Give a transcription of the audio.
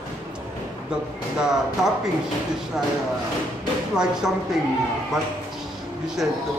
The toppings is looks like something, but you said to